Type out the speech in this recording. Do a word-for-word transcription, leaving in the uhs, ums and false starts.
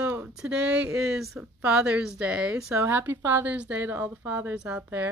So today is Father's Day, so happy Father's Day to all the fathers out there.